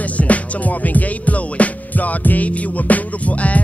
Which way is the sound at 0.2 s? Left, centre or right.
Left.